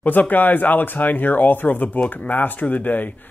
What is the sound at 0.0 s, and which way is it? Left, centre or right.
Speech, left.